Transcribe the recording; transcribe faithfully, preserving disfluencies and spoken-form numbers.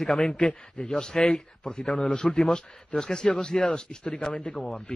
Básicamente de George Haig, por citar uno de los últimos, de los que han sido considerados históricamente como vampiros.